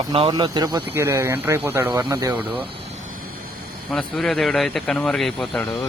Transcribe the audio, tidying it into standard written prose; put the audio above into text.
అన్ అవర్లో తిరుపతికి ఎంటర్ అయిపోతాడు వరుణదేవుడు. మన సూర్యదేవుడు అయితే కనుమరుగైపోతాడు.